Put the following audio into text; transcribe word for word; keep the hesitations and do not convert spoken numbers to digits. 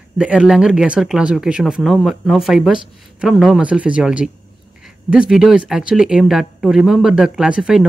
The Erlanger-Gasser classification of nerve, nerve fibers from nerve muscle physiology. This video is actually aimed at to remember the classified nerve